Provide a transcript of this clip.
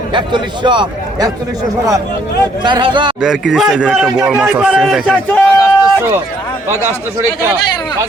4100, 4100 সরান, 4000। 1.5 কেজি সাইজের একটা বোয়াল মাছ আসছে, দেখেন। 800, 800 টাকা।